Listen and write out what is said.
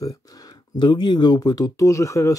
Другие группы тут тоже хороши.